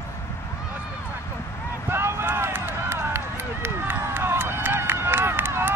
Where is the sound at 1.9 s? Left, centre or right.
Right.